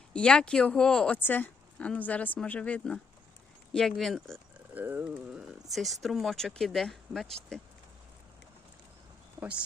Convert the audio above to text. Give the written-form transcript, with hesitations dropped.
Як його оце, а ну зараз може видно, як він, цей струмочок іде, бачите? Ось.